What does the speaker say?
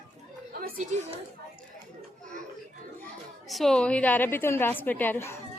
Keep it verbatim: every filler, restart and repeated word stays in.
So ఇది అరబీతో రాసి పెట్టారు.